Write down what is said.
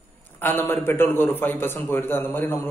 அந்த மாதிரி பெட்ரோலுக்கு ஒரு 5% போயிடுது. அந்த மாதிரி நம்மளோட.